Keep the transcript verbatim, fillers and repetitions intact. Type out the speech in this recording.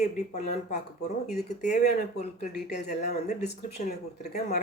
எப்படி பண்ணலான்னு பார்க்க போகிறோம். இதுக்கு தேவையான பொருட்கள் டீட்டெயில்ஸ் எல்லாம் வந்து டிஸ்கிரிப்ஷனில் கொடுத்துருக்கேன். மற.